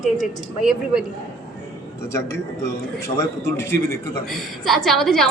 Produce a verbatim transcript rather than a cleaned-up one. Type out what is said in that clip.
By everybody. তো যাকে তো সবাই পুতুল টিভি দেখতে থাকুন। আচ্ছা, আমাদের।